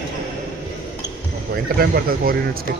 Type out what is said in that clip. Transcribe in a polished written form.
ఎంత టైం పడుతుంది 4 యూనిట్స్కి?